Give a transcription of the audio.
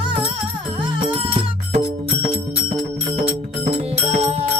मेरा।